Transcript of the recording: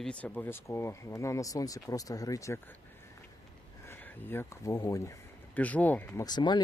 Дивіться обов'язково. Вона на сонці просто горить як вогонь. Peugeot максимальний.